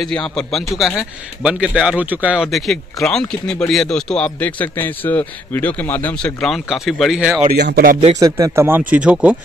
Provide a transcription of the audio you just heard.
यहाँ पर बन चुका है, बन के तैयार हो चुका है। और देखिए ग्राउंड कितनी बड़ी है दोस्तों, आप देख सकते हैं इस वीडियो के माध्यम से ग्राउंड काफी बड़ी है। और यहाँ पर आप देख सकते हैं तमाम चीजों को।